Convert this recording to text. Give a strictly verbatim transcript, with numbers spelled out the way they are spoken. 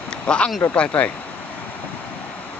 La ang do tai tai.